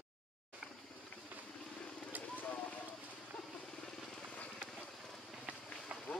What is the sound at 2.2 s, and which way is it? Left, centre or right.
Vehicle, left.